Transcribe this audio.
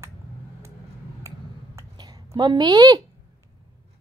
Mummy.